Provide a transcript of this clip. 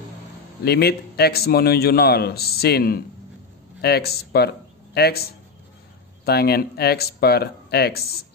Limit X menuju 0 sin X per X tangen X per X.